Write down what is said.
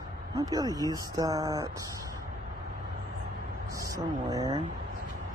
Might be able to use that somewhere.